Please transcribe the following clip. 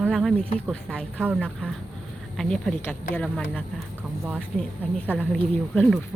ข้างล่างไม่มีที่กดสายเข้านะคะ อันนี้ผลิตจากเยอรมันนะคะ ของบอสนี่อันนี้กำลังรีวิวเครื่องดูด